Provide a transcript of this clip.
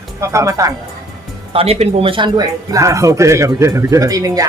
ก็เข้ามาสั่ง ตอนนี้เป็นโปรโมชั่นด้วยที่ร้าน โอเคโอเคโอเค ปกติหนึ่งอย่าง